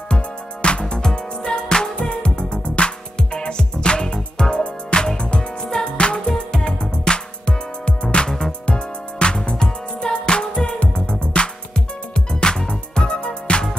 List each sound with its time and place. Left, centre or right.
0.1 s music: left